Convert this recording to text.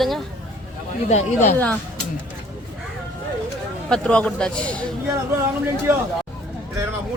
இதா இதா. இதுதான். 10 ரூபா கொடுத்தாச்சு.